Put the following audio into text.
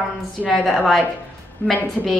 You know, that are like meant to be.